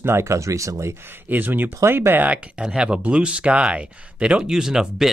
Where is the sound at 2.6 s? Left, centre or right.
Centre.